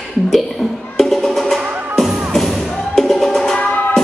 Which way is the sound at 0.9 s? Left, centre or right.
Centre.